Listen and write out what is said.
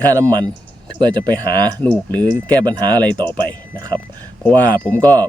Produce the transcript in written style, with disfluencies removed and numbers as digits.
ค่าน้ำมันเพื่อจะไปหาลูกหรือแก้ปัญหาอะไรต่อไปนะครับ เพราะว่าผมก็